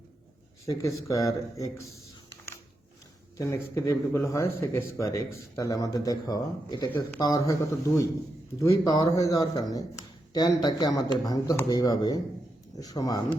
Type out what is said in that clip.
Sec square x, tan এক্সকে derivative করলে হয় sec square x. তাহলে আমাদের দেখো, এটাকে পাওয়ার হয় কত? দুই। দুই পাওয়ার হয়ে যাওয়ার কারণে টেনটাকে আমাদের ভাঙতে হবে এইভাবে, সমান।